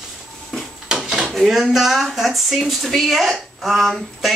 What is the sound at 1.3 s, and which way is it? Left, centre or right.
A woman's voice, centre.